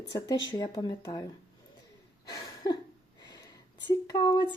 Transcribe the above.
Це те, що я пам'ятаю. Цікаво.